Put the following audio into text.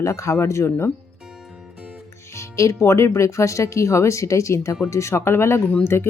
খাওয়ার জন্য। এর পরের ব্রেকফাস্টটা কী হবে সেটাই চিন্তা করছি। সকালবেলা ঘুম থেকে।